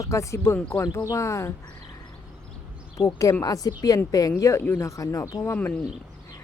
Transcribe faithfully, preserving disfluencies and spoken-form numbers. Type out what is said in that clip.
ก็สิเบิ่งก่อนเพราะว่า โปรแกรมอาจสิเปลี่ยนแปลงเยอะอยู่นะคะเนาะเพราะว่ามัน